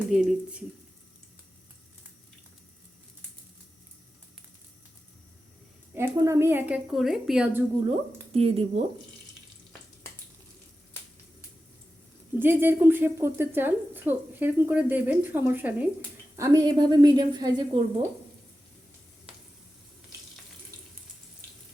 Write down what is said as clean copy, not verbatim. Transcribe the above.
দিয়ে নিচ্ছি। এখন আমি এক এক করে পেঁয়াজুগুলো দিয়ে দিব। যে যেরকম শেপ করতে চান সেরকম করে দেবেন, সমস্যা নেই। আমি এভাবে মিডিয়াম সাইজে করব।